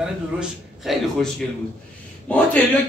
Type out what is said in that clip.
درشت، خیلی خوشگل بود. ما تریاک.